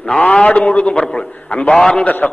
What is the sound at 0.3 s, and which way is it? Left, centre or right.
A man's voice, left.